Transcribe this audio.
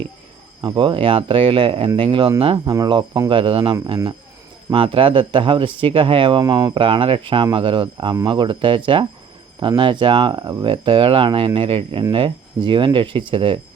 അപ്പോൾ യാത്രയിൽ എന്തെങ്കിലും ഒന്ന് നമ്മളൊപ്പം കരുതണം എന്ന്. മാത്രാ ദത്തഃ വൃശ്ചികഃ ഏവ മമ പ്രാണരക്ഷാമകരോത്. അമ്മ കൊടുത്തയച്ച തന്നയച്ച ആ തേളാണ് എന്റെ ജീവൻ രക്ഷിച്ചത്.